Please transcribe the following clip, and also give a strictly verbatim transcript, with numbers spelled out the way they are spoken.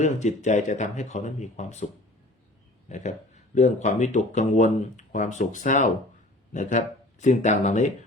รื่องจิตใจจะทำให้เขานั้นมีความสุข นะครับ เรื่องความวิตกกังวล ความโศกเศร้า นะครับ สิ่งต่างเหล่านี้